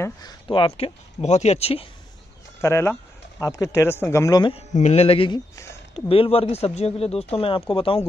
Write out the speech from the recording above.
तो आपके बहुत ही अच्छी करेला आपके टेरेस में गमलों में मिलने लगेगी। तो बेल वर्गीय सब्जियों के लिए दोस्तों मैं आपको बताऊं,